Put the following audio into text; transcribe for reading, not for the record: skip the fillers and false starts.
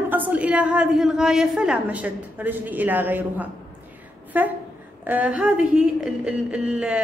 أصل إلى هذه الغاية فلا مشت رجلي إلى غيرها. فهذه.